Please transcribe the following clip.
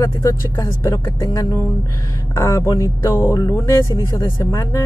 Ratito, chicas, espero que tengan un bonito lunes, inicio de semana.